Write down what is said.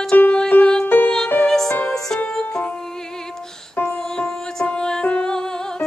I have promises to keep. The woods are